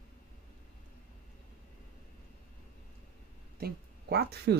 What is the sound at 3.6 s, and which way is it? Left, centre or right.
Speech, right.